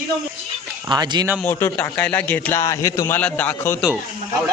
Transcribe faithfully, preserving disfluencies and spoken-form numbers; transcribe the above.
Ajinomoto टाकायला घेतला आहे, तुम्हाला दाखवतो.